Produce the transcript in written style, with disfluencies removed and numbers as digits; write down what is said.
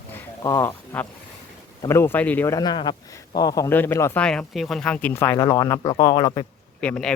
ก็ครับ แต่มาดูไฟหรี่เลี้ยวด้านหน้าครับก็ของเดิมจะเป็นหลอดไส้นะครับที่ค่อนข้างกินไฟแล้วร้อนนะครับแล้วก็เราไปเปลี่ยนเป็น